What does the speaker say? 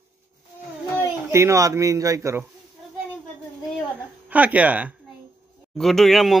तीनों आदमी एंजॉय करो। हाँ क्या है गुड्डू यहाँ।